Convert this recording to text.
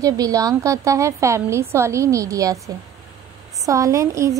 जो बिलोंग करता है फैमिली सोलिनिडिया से। Solen is